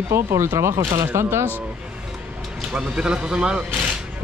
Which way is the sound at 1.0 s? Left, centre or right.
Right.